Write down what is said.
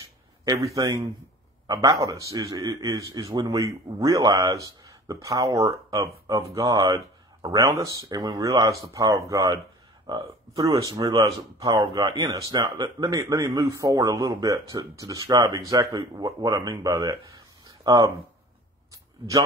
everything about us, is when we realize the power of God around us, and when we realize the power of God through us, and realize the power of God in us. Now, let me move forward a little bit to describe exactly what I mean by that. John